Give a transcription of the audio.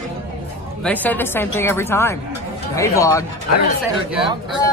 They say the same thing every time. Hey, vlog. I don't say it again.